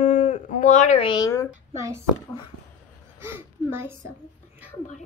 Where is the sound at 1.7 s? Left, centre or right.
Centre.